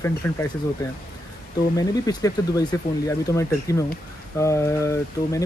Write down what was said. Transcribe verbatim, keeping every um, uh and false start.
Different different prices होते हैं। तो मैंने भी पिछले हफ्ते दुबई से फ़ोन लिया, अभी तो मैं टर्की में हूँ। तो मैंने।